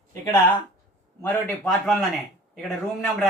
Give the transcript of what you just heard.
ఇక్కడ మరొకటి పార్ట్ 1లోనే ఇక్కడ రూమ్ నెంబర్.